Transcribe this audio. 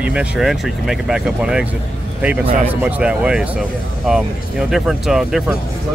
You miss your entry, you can make it back up on exit. Pavement's not so much that way. So, you know, different.